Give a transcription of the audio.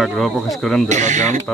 আগ্রহ প্রকাশ করেন, যারা যান।